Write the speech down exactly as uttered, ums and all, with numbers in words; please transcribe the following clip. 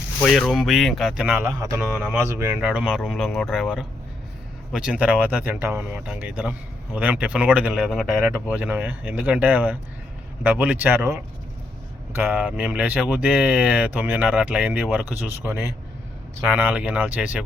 పోయి రూమ్ పోయి ఇంకా తినాలా. అతను నమాజ్ పోయి ఉండాడు మా రూమ్లో ఇంకో డ్రైవరు. వచ్చిన తర్వాత తింటాం అనమాట. ఇంకా ఇద్దరం ఉదయం టిఫిన్ కూడా తినలేదు, ఇంకా డైరెక్ట్ భోజనమే. ఎందుకంటే డబ్బులు ఇచ్చారు. ఇంకా మేము లేచే కొద్దీ తొమ్మిదిన్నర అట్లా అయింది. వర్క్ చూసుకొని స్నానాలు గినాలు చేసే.